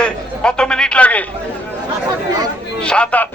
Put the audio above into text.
কত মিনিট লাগে? 7-8।